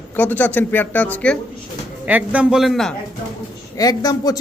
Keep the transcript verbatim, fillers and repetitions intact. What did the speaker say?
কত চাচ্ছেন পেয়ারটা আজকে? একদম বলেন না। একদম পঁচিশশো। একদম।